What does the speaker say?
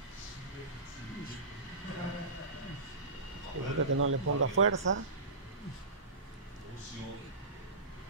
Necesito que no le ponga fuerza.